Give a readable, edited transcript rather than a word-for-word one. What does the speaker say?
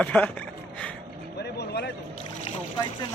बरे बोलवायला तो.